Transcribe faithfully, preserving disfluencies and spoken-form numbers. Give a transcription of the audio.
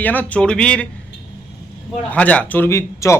যেন চর্বির ভাজা, চর্বির চপ।